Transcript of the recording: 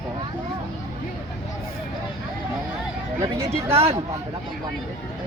อย่าไปยืนชิดกัน ไปรับรางวัล